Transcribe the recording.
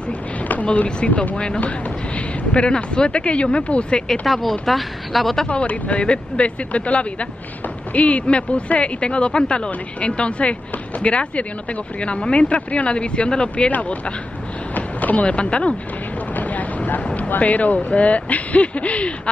Como dulcito, bueno. Pero en la suerte que yo me puse esta bota, la bota favorita de toda la vida. Y me puse, y tengo dos pantalones. Entonces, gracias a Dios no tengo frío. Nada más me entra frío en la división de los pies y la bota, como del pantalón. Pero.